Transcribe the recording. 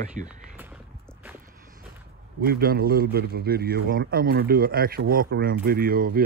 Right here. We've done a little bit of a video on it. I'm going to do an actual walk around video of it.